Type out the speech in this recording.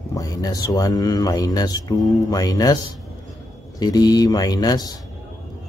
-1, -2, -3, minus।